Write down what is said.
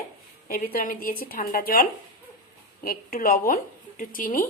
এর ভিতরে আমি দিয়েছি ঠান্ডা জল, একটু লবণ, একটু চিনি।